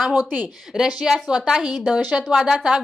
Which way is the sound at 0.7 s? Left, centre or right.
Centre.